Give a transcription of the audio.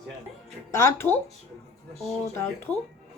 나루토? 나루토?